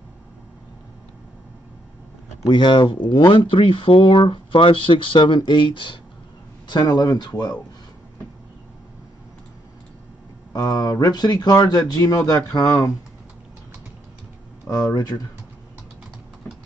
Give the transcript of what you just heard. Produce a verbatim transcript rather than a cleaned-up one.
We have one, three, four, five, six, seven, eight, ten, eleven, twelve. Uh, rip city cards at gmail dot com. Uh, Richard.